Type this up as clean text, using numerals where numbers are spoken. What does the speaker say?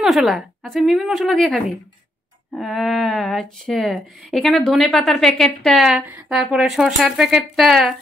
মশলা, আচ্ছা মিমি মশলা দিয়ে খাবি। আচ্ছা, এখানে ধনে পাতার প্যাকেটটা, তারপরে শসার প্যাকেটটা।